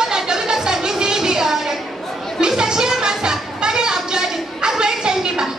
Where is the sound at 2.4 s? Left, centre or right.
Centre.